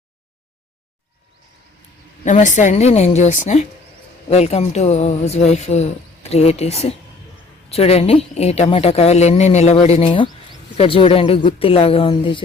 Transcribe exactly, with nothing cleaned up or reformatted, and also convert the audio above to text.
నమస్తే అండి, నేను Jyotsna. Welcome to House Wife Creatives. చూడండి, ఈ టమాటా కాయలు ఎన్ని నిలబడినాయో. ఇక్కడ చూడండి, గుత్తిలాగా ఉంది.